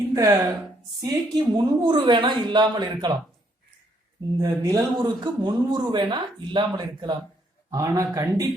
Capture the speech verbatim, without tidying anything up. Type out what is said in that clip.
இந்த சேக்கு முன்வுரு வேணா இல்லாமல் இருக்கலாம், இந்த நிழல் உருக்கு முன்வுரு வேணா இல்லாமல் இருக்கலாம். ஆனா கண்டிப்பா.